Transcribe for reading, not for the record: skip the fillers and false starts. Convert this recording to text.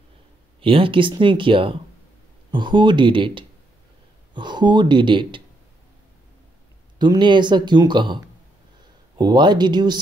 यह किसने किया? Who did it? Who did it? तुमने ऐसा क्यों कहा? Why did you